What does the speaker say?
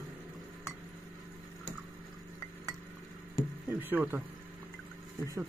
И все это. И все.